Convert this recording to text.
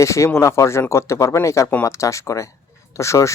বেশি মুনাফা অর্জন করতে পারবেন এই কার্পু মাছ চাষ করে। তো।